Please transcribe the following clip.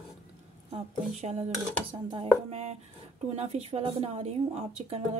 आपको इंशाल्लाह ज़रूर पसंद आएगा। मैं टूना फ़िश वाला बना रही हूँ, आप चिकन वाला।